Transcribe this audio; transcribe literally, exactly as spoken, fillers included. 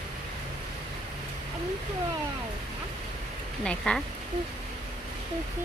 อันนี้คืออะไรคะ ไหนคะ คือ